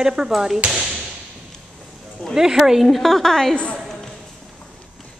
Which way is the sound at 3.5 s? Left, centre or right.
Left.